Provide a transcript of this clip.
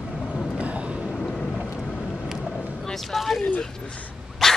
Nice body.